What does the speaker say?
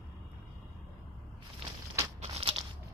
(no speech)